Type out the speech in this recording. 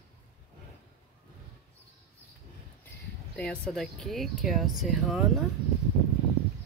Tem essa daqui, que é a serrana.